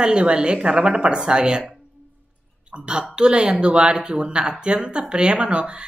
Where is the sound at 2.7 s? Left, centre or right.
Right.